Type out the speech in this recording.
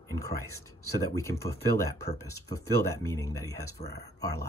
in Christ so that we can fulfill that purpose, fulfill that meaning that he has for our lives.